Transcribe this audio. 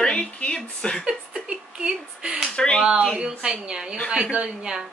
Stray Kids. Stray Kids. Stray Kids. Yung kanya, yung idol niya.